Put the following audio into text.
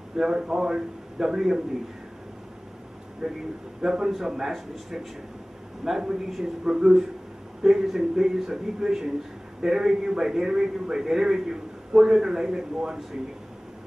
They were called WMDs, that is, weapons of mass destruction. Mathematicians produced pages and pages of equations, derivative by derivative by derivative, hold out a line and go on singing.